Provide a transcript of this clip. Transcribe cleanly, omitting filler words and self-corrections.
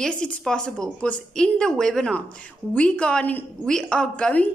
Yes, it's possible, because in the webinar, we are going